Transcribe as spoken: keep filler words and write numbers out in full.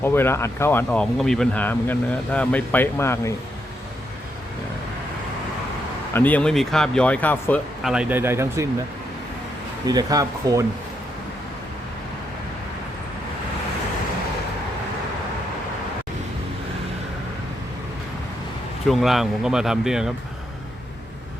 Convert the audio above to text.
เพราะเวลาอัดเข้าอัดออกมันก็มีปัญหาเหมือนกันนะถ้าไม่เป๊ะมากนี่ อันนี้ยังไม่มีคราบย้อยคราบเฟอะอะไรใด ๆ ทั้งสิ้นนะ มีแต่คราบโคลน ช่วงล่างผมก็มาทำที่ครับ